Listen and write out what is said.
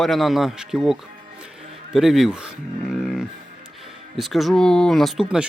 На шківок. Перевів. І скажу наступне,